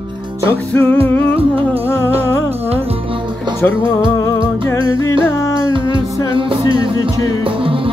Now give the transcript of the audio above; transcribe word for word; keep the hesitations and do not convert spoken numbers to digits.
Çaktılar, çarmıha gerdiler sensiz iki.